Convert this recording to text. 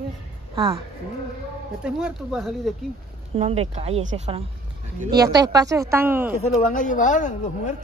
Ah. Sí. Este es muerto, va a salir de aquí. No, hombre, cállese, Fran. Y estos espacios están... Que se lo van a llevar los muertos.